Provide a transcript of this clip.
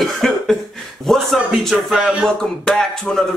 What's up, Beecher fam? Welcome back to another